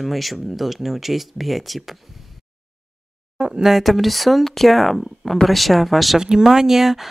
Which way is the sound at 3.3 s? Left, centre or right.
Centre.